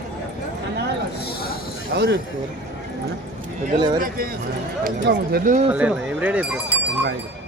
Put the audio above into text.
ఎవరు? పెద్దలు ఎవరు? ఏం రేట్ ఇప్పుడు?